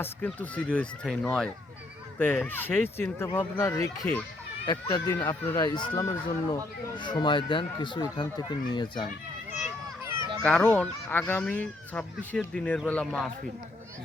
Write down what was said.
কিন্তু চিরস্থায়ী নয়। তে সেই চিন্তাভাবনা রেখে একটা দিন আপনারা ইসলামের জন্য সময় দেন, কিছু এখান থেকে নিয়ে যান। কারণ আগামী 26-এর দিনের বেলা মাহফিল।